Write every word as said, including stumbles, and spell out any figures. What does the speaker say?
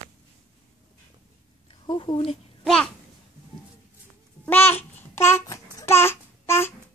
Hú hú đi. Ba. Ba. Ba. Ba. Ba.